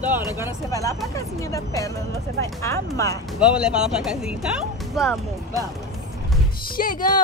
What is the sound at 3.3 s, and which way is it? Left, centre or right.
Speech, centre.